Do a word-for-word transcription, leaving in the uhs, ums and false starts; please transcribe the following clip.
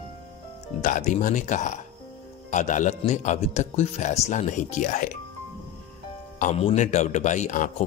दादी मां ने कहा, अदालत ने अभी तक कोई फैसला नहीं किया है। अम्मू ने डबडबाई आंखों।